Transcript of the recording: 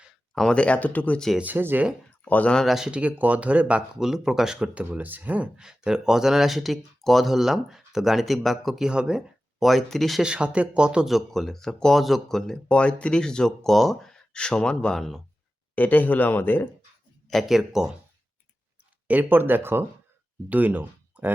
আমাদের এতটুকুই চেয়েছে যে অজানা রাশিটিকে ক ধরে বাক্যগুলো প্রকাশ করতে বলেছে। হ্যাঁ, তাহলে অজানা রাশিটি ক ধরলাম, তো গাণিতিক বাক্য কি হবে? 35-এর সাথে কত যোগ করলে, তো ক যোগ করলে 35 যোগ ক সমান 52। এটাই হলো আমাদের একের ক। এরপর দেখো 2 নং।